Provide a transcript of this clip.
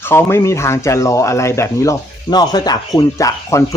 เขาไม่มีทางจะรออะไรแบบนี้หรอก นอกจากคุณจะ confirm.